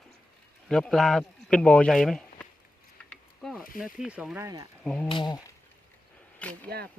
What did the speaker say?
แล้วปลาเป็นบ่อใหญ่ไหม ก็เนื้อที่2 ไร่อ่ะ โอ้ ปลูกหญ้า